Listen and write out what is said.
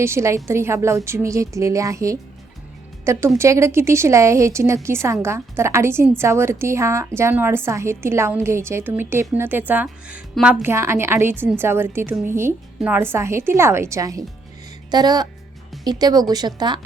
शिलाई तरी ह्या ब्लाऊजची मी घेतलेली आहे. तर तुमच्या इकडे किती शिलाई आहे ह्याची नक्की सांगा. तर 2.5 इंचावरती ह्या ज्या नॉड्स आहेत ती लावून घ्यायची आहे. तुम्ही टेपनं त्याचा माप घ्या आणि 2.5 इंचावरती तुम्ही ही नॉड्स आहे ती लावायची आहे. तर इथे बघू शकता.